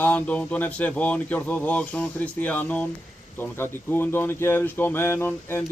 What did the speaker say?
Πάντων των ευσεβών και ορθοδόξων χριστιανών, των κατοικούντων και ευρισκομένων εν